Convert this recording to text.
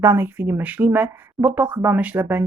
Danej chwili myślimy, bo to chyba, myślę, będzie.